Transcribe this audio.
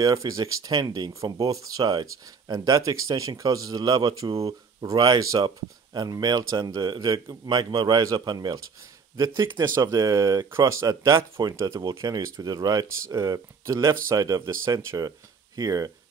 Earth is extending from both sides, and that extension causes the lava to rise up and melt, and the magma rise up and melt. The thickness of the crust at that point that the volcano is to the right, the left side of the center here.